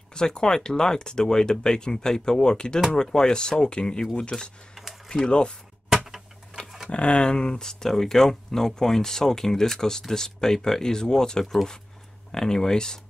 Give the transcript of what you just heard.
Because I quite liked the way the baking paper worked. It didn't require soaking, it would just peel off. And there we go. No point soaking this because this paper is waterproof anyways.